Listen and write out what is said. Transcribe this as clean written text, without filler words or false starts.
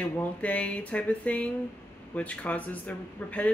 Won't they type of thing, which causes the repetitive.